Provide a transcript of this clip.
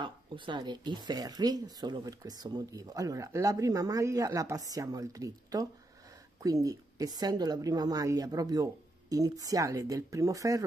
Usare i ferri solo per questo motivo. Allora, la prima maglia la passiamo al dritto, quindi essendo la prima maglia proprio iniziale del primo ferro.